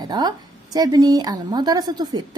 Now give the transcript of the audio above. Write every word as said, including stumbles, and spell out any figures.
هذا تبني المدرسة في.